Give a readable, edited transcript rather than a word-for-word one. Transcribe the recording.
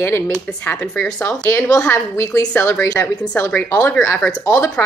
And make this happen for yourself. And we'll have weekly celebration that we can celebrate all of your efforts, all the progress.